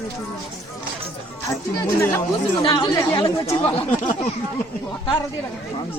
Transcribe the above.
உட்கார்றது எனக்கு.